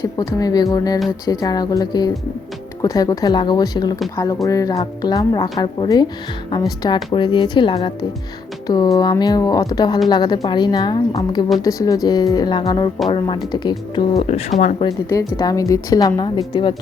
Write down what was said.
প্রথমে বেগুনের হচ্ছে চারাগুলোকে কোথায় কোথায় লাগাবো সেগুলোকে ভালো করে রাখলাম। রাখার পরে আমি স্টার্ট করে দিয়েছি লাগাতে। তো আমি অতটা ভালো লাগাতে পারি না, আমাকে বলতেছিল যে লাগানোর পর মাটিটাকে একটু সমান করে দিতে, যেটা আমি দিচ্ছিলাম না, দেখতে পাচ্ছ।